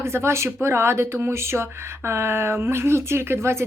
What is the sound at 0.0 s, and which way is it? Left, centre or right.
Speech, right.